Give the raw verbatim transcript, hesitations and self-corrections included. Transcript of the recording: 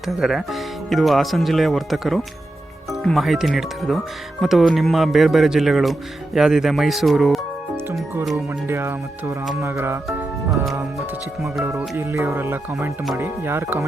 ಇದ್ದಾರೆ. ಇದು ಹಾಸನ ಜಿಲ್ಲೆಯ ವರ್ತಕರು ಮಾಹಿತಿ ನೀಡ್ತಿರೋದು. ಮತ್ತು ನಿಮ್ಮ ಬೇರೆ ಬೇರೆ ಜಿಲ್ಲೆಗಳು ಯಾವುದಿದೆ, ಮೈಸೂರು, ತುಮಕೂರು, ಮಂಡ್ಯ ಮತ್ತು ರಾಮನಗರ ಮತ್ತು ಚಿಕ್ಕಮಗಳೂರು, ಇಲ್ಲಿ ಅವರೆಲ್ಲ ಕಾಮೆಂಟ್ ಮಾಡಿ. ಯಾರು ಕಾಮೆಂಟ್.